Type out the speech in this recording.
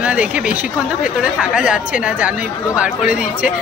দেখে বেশিক্ষণ তো ভেতরে থাকা যাচ্ছে না, জানোই পুরো বার করে দিচ্ছে।